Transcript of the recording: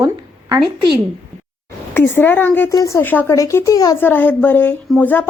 आणि 3. तिसऱ्या रांगेतील सशाकडे किती गाजर आहेत बरे? मोजा.